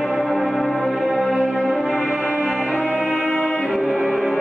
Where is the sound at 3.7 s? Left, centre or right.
Centre.